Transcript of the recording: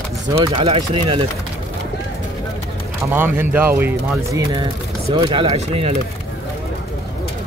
الزوج على 20,000. حمام هنداوي مال زينة، الزوج على 20,000.